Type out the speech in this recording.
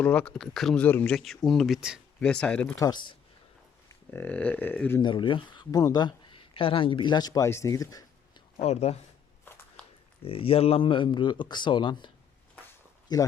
Olarak kırmızı örümcek, unlu bit vesaire bu tarz ürünler oluyor. Bunu da herhangi bir ilaç bayisine gidip orada yarılanma ömrü kısa olan ilaç.